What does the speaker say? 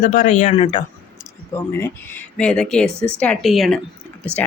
പറയുകയാണ് കേട്ടോ. അപ്പോൾ അങ്ങനെ വേദ കേസ് സ്റ്റാർട്ട് ചെയ്യാണ്. അപ്പോൾ സ്റ്റാർട്ട്.